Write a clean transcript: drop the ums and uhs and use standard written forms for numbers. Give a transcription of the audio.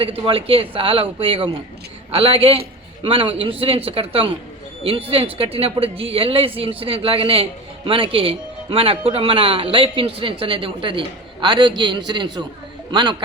తరగతి వాళ్ళకే చాలా ఉపయోగము. అలాగే మనం ఇన్సూరెన్స్ కడతాము. ఇన్సూరెన్స్ కట్టినప్పుడు ఎల్ఐసి ఇన్సూరెన్స్ లాగానే మనకి మన లైఫ్ ఇన్సూరెన్స్ అనేది ఉంటుంది, ఆరోగ్య ఇన్సూరెన్సు మనం.